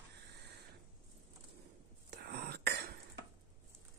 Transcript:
Tak.